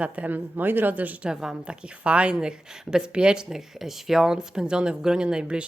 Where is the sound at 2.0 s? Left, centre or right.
Right.